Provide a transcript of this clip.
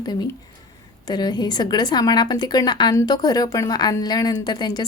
तुम्ही. तर हे सगळं सामान आपण तिकडनं आणतो खरं, पण मग आणल्यानंतर त्यांच्या.